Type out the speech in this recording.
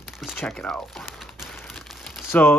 Let's check it out. So